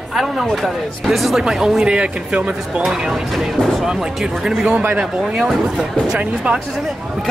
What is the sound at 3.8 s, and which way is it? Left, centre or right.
Speech, centre.